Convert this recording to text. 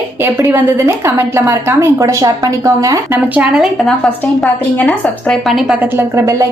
எப்படி வந்ததுன்னு கமெண்ட்ல மறக்காம என் கூட ஷேர் பண்ணிக்கோங்க. நம்ம சேனலை இப்பதான் ஃபர்ஸ்ட் டைம் பாக்குறீங்கன்னா சப்ஸ்கிரைப் பண்ணி பக்கத்துல இருக்கிற பெல்